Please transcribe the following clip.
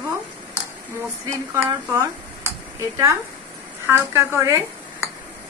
মসৃণ করার পর এটা হালকা করে।